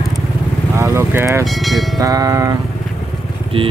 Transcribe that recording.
Halo guys, kita di